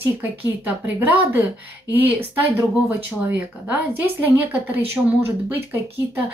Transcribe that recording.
Какие-то преграды и стать другого человека. Да? Здесь для некоторых еще может быть какие-то